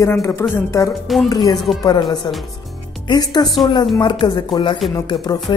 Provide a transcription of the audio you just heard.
Representar un riesgo para la salud. Estas son las marcas de colágeno que Profel